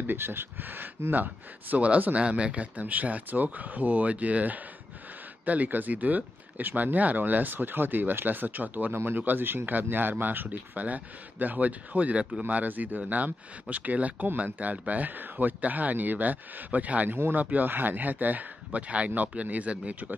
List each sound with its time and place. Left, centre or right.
0.0 s speech: right
8.9 s speech: right